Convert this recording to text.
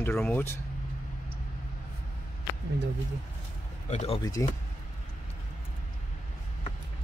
The remote. With OBD. With OBD.